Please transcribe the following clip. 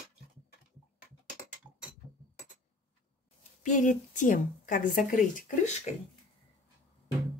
Перед тем, как закрыть крышкой,